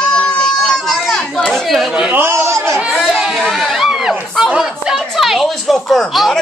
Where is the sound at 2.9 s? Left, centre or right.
Centre.